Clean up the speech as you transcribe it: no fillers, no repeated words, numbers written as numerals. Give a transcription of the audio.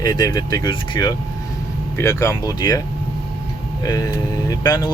E-Devlet'te gözüküyor. Plakam bu diye. Ben